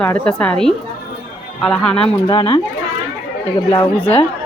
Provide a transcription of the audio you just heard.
அடுத்த சாரீ அழகான முந்தான, இது ப்ளவுஸு.